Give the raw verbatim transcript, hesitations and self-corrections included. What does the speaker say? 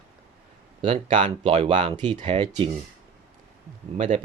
เพราะฉะนั้นการปล่อยวางที่แท้จริง ไม่ได้